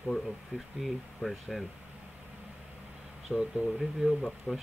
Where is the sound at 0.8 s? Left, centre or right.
Centre.